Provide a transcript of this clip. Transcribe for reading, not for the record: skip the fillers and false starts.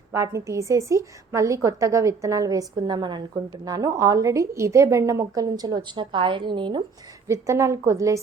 వాటిని తీసేసి మళ్ళీ కొత్తగా విత్తనాలు వేసుకుందామని అనుకుంటున్నాను. ఆల్రెడీ ఇదే బెండ మొక్కల నుంచి వచ్చిన కాయలు నేను విత్తనాలు వదిలేసి.